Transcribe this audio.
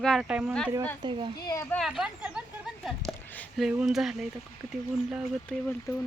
गारटाय म्हणून तरी वाटतंय का? बंद कर, बंद कर, बंद कर. लय ऊन झालंय तर, किती ऊन लागतंय भलतं ऊन.